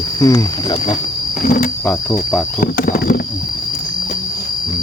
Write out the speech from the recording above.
นะครับเนาะ ปาดโทษ ปาดโทษ